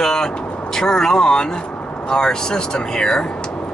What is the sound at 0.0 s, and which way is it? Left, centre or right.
Vehicle, centre.